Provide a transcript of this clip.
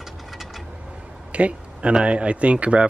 Okay, and I think RAV.